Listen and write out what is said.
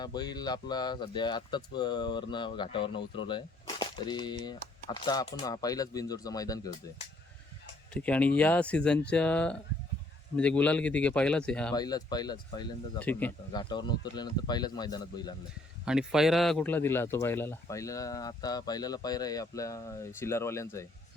बैल आपला सध्या आत्ताच वरनं घाटावरनं उतरवला आहे, तरी आत्ता आपण हा पहिलाच बिनजोडचं मैदान खेळतोय. ठीक आहे. आणि या सीझनच्या म्हणजे गुलाल किती काय पहिलाच आहे हा? पहिलाच, पहिल्यांदाच आपण ठीक आहे. आता घाटावरनं उतरल्यानंतर पहिल्याच मैदानात बैल आणलाय. आणि पायरा कुठला दिला तो बैलाला? पहिला आता पहिल्याला पायरा आहे आपल्या शिलारवाल्यांचा आहे.